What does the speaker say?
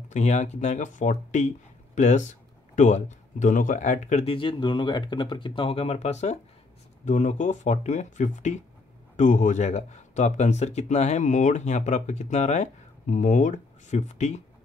तो यहाँ कितना आएगा 40 प्लस 12, दोनों को ऐड कर दीजिए। दोनों को ऐड करने पर कितना होगा हमारे पास, दोनों को 40 में 52 हो जाएगा। तो आपका आंसर कितना है, मोड यहाँ पर आपका कितना आ रहा है, मोड 50।